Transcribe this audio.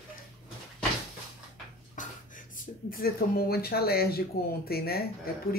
Você tomou um antialérgico ontem, né? É por